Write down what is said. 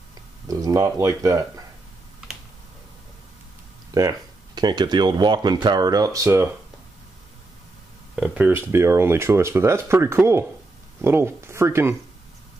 Does not like that. Damn, can't get the old Walkman powered up, so that appears to be our only choice. But that's pretty cool. Little freaking